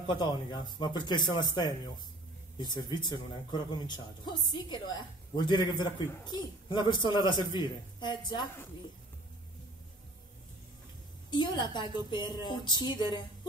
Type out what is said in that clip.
Acqua tonica, ma perché sono astemio. Il servizio non è ancora cominciato. Oh sì che lo è. Vuol dire che verrà qui. Chi? La persona da servire. È già qui. Io la pago per uccidere.